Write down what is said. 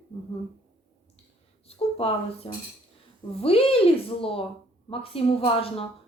Угу. Скупалося. Вилізло, Максим уважно.